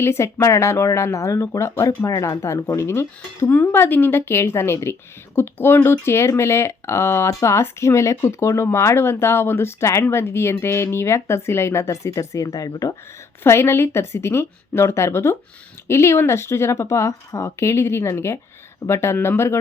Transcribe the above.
ಇಲ್ಲಿ ಸೆಟ್ ಮಾಡೋಣ, ನೋಡೋಣ, ನಾನು ಕೂಡ ವರ್ಕ್ ಮಾಡೋಣ ಅಂತ ಅಂದ್ಕೊಂಡಿದ್ದೀನಿ. ತುಂಬ ದಿನದಿಂದ ಕೇಳ್ತಾನೆ ಇದ್ರಿ, ಕುತ್ಕೊಂಡು ಚೇರ್ ಮೇಲೆ ಅಥವಾ ಹಾಸಿಗೆ ಮೇಲೆ ಕುತ್ಕೊಂಡು ಮಾಡುವಂತಹ ಒಂದು ಸ್ಟ್ಯಾಂಡ್ ಬಂದಿದೆಯಂತೆ, ನೀವ್ಯಾಕೆ ತರಿಸಿಲ್ಲ, ಇನ್ನೂ ತರಿಸಿ ತರಿಸಿ ಅಂತ ಹೇಳ್ಬಿಟ್ಟು ಫೈನಲಿ ತರಿಸಿದ್ದೀನಿ. ನೋಡ್ತಾ ಇರ್ಬೋದು. ಇಲ್ಲಿ ಒಂದಷ್ಟು ಜನ ಪಾಪ ಕೇಳಿದ್ರಿ ನನಗೆ, ಬಟ್ ಆ ನಂಬರ್ಗಳು.